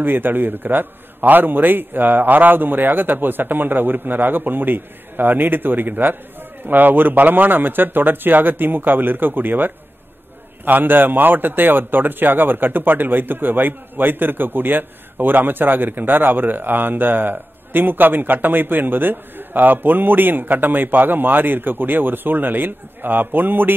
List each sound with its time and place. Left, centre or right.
0.0 s a man's voice: right